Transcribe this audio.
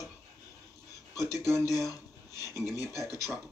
Put the gun down and give me a pack of tropical.